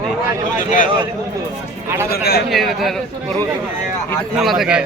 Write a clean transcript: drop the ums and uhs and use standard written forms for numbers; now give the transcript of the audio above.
খুলনা থেকে।